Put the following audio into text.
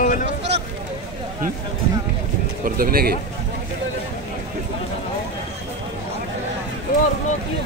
ঘৰত যাবি নেকি?